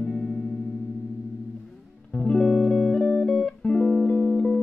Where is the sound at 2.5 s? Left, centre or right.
Centre; by 4.6 s left.